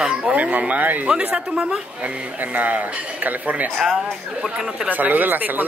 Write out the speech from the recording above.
A mi mamá y ¿Dónde está tu mamá? En California. Ay, ¿por qué no te la trajiste?